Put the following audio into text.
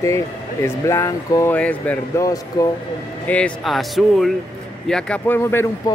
Es blanco, es verdosco, es azul. Y acá podemos ver un poco.